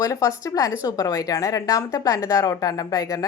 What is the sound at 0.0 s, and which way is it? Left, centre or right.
A woman's voice, left.